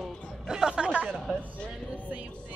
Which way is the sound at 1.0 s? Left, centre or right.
Centre.